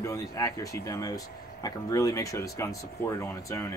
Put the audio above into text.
Doing these accuracy demos, I can really make sure this gun's supported on its own.